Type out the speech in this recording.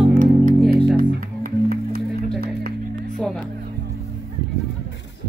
Nie, jeszcze raz. Poczekaj, poczekaj. Słowa.